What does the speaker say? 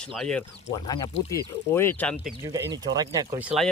Slayer warnanya putih. Woi, cantik juga ini coraknya Koi Slayer.